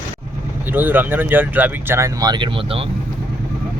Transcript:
ఈరోజు రంజాన్ చేయాలి, ట్రాఫిక్ చాలా అయింది మార్కెట్ మొత్తం.